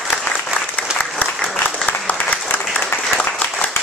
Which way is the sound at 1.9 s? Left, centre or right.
Left.